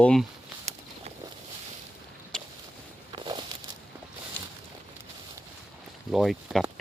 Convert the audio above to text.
ม รอยกัด